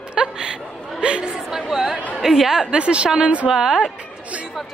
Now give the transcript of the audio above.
This is my work. Yeah, this is Shannon's work. To prove I've